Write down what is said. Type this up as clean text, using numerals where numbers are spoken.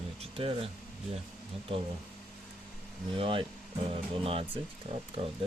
4 є, готово. MIUI 12.1.